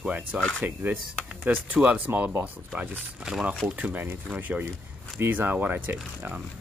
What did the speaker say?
Squared. So I take this. There's two other smaller bottles, but I don't want to hold too many. I just want to show you. These are what I take.